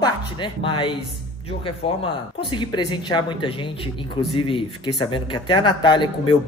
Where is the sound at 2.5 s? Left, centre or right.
Centre.